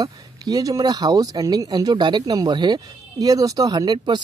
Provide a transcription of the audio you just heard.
कि ये जो मेरा house ending and जो डायरेक्ट नंबर है ये दोस्तों 100%